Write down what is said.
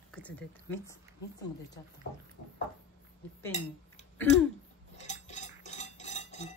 くつ出た。3つも出ちゃった。いっぺんに。